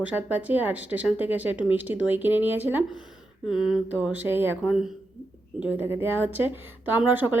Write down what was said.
প্রসাদ পাচ্ছি। আর স্টেশন থেকে এসে একটু মিষ্টি দই কিনে নিয়েছিলাম, তো সেই এখন জয়িতাকে দেওয়া হচ্ছে। তো আমরাও সকলে।